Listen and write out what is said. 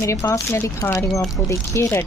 मेरे पास, मैं दिखा रही हूँ आपको। देखिए रेड।